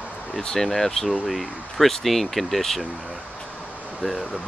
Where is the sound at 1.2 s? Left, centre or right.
Centre.